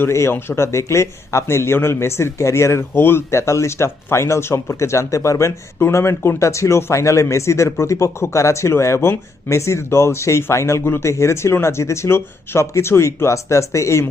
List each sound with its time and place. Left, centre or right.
0.0 s speech: left